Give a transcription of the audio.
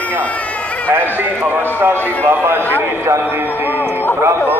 ایسی اوستھا سی بابا شری چند جی دی۔ پربھ۔